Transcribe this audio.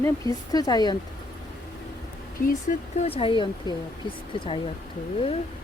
비스트 자이언트. 비스트 자이언트예요. 비스트 자이언트.